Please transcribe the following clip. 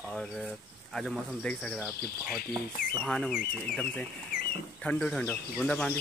और आज मौसम देख सकते आप कि बहुत ही सुहाना हुई एकदम से ठंडो ठंडो बूंदाबांदी।